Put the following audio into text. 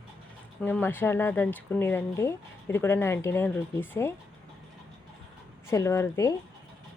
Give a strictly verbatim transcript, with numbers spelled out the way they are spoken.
ఇంకా మసాలా దంచుకునేదండి, ఇది కూడా నైంటీ నైన్ రూపీసే, సిల్వర్ది.